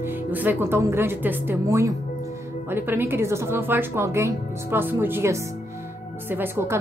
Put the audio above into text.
E você vai contar um grande testemunho. Olhe para mim, queridos, Deus está falando forte com alguém nos próximos dias. Você vai se colocar